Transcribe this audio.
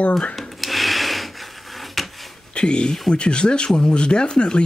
T, which is this one, was definitely